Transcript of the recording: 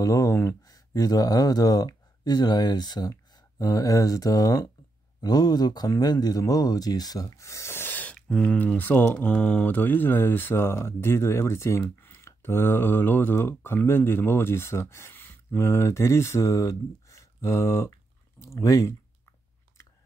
Along with the other Israelites, as the Lord commanded Moses. So the Israelites did everything the Lord commanded Moses. That is way.